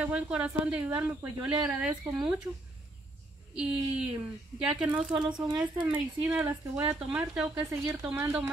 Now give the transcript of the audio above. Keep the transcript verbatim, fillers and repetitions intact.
Buen corazón de ayudarme, pues yo le agradezco mucho. Y ya que no solo son estas medicinas las que voy a tomar, tengo que seguir tomando más.